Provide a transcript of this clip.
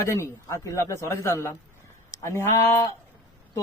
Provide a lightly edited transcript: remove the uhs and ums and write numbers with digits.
राजांनी हा किल्ला आपल्या स्वराज्यात आणला आणि हा.